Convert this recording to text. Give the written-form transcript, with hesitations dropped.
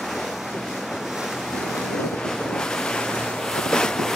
(no speech)